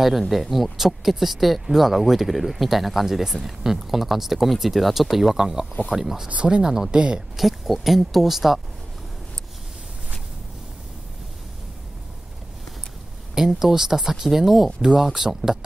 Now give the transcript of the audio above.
えるんで、もう直結してルアーが動いてくれるみたいな感じですね。うん、こんな感じでゴミついてたらちょっと違和感がわかります。それなので、結構遠投した先でのルアーアクションだっ